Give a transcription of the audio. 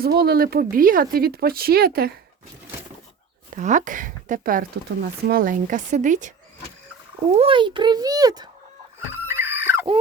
Дозволили побігати, відпочити. Так, тепер тут у нас маленька сидить. Ой, привіт!